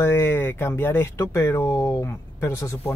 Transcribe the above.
Puede cambiar esto, pero se supone.